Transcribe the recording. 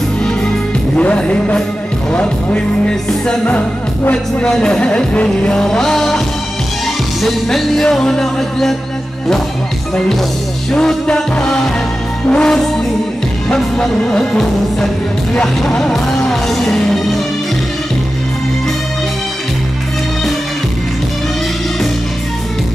يا هبة ربي من السما وأجمل هدية، راح للمليون عدلك 1 مليون شو تعال بوسني كم مرة بوسك يا حالي.